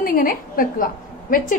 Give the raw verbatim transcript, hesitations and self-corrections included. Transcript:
ഇങ്ങനെ വെക്കുക. വെച്ചിട്ട്.